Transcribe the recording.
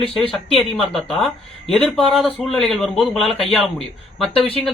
சரி, சக்தி அதிகமாக இருந்தால் தான் எதிர்பாராத சூழ்நிலைகள் வரும்போது உங்களால் கையாள முடியும். மற்ற விஷயங்கள்.